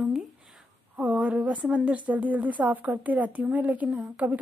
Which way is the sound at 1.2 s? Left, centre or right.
Right.